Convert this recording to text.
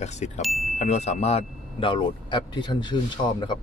ศักดิ์สิทธิ์ครับ ท่านก็สามารถดาวน์โหลดแอปที่ท่านชื่นชอบนะครับ